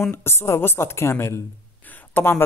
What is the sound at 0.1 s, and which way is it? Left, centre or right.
A woman's voice, left.